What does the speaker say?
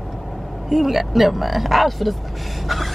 He even got, never mind. I was for this.